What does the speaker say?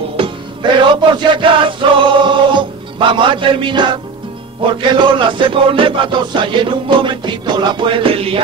Pero por si acaso vamos a terminar, porque Lola se pone patosa y en un momentito la puede liar.